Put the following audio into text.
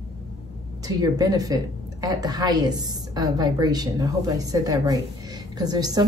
To your benefit at the highest vibration. I hope I said that right, because there's some.